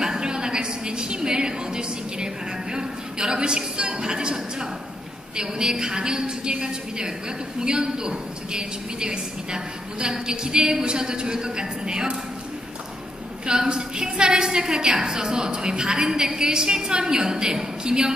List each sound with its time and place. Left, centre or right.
0.0 s a sound: centre
5.3 s a woman's voice: right
13.5 s a woman's voice: centre